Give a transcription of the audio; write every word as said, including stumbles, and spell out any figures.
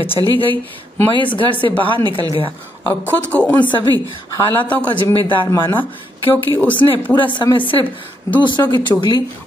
चली गई। महेश घर से बाहर निकल गया और खुद को उन सभी हालातों का जिम्मेदार माना, क्योंकि उसने पूरा समय सिर्फ दूसरों की चुगली।